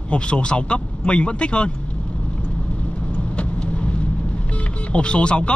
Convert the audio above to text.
Hộp số 6 cấp mình vẫn thích hơn. Hộp số 6 cấp.